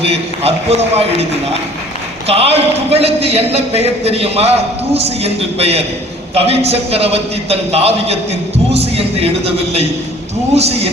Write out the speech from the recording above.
அற்புதமாக எழுதினான். கால் துகளுக்கு என்ன பெயர் தெரியுமா? தூசு என்று பெயர். கவி சக்கரவர்த்தி தன் காவியத்தில் தூசு என்று எழுதவில்லை, தூசு.